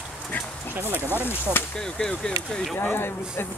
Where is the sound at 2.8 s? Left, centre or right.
Left.